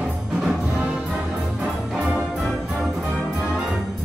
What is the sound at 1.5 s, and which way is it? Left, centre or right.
Music, centre.